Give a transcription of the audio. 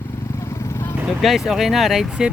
So guys, okay na, ride safe.